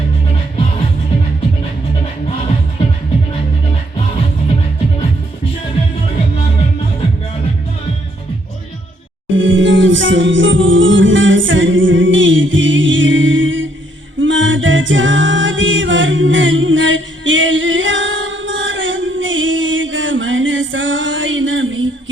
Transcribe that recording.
സമ്പൂർണ്ണ സന്നിധിയിൽ മതജാതി വർണ്ണങ്ങൾ എല്ലാം മറന്നേക മനസ്സായി നമിക്കും.